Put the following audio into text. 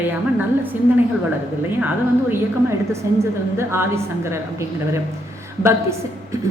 நல்ல சிந்தனைகள் வளருது இல்லையா? அதை வந்து ஒரு இயக்கமாக எடுத்து செஞ்சது வந்து ஆதிசங்கரர் அப்படிங்கிறவர். பக்தி.